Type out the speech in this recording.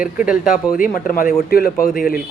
தெற்கு டெல்டா பகுதி மற்றும் அதை ஒட்டியுள்ள பகுதிகளில்.